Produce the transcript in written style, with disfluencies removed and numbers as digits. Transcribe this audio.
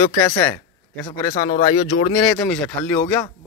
तो कैसा है, कैसे परेशान हो रहा है? ये जोड़ नहीं रहे थे इसे, ठल्ली हो गया।